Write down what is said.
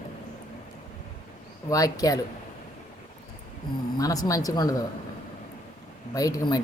వాక్యాలు. మనసు మంచిగా ఉండదు, బయటికి.